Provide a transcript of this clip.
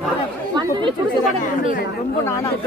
ரொம்ப நானா.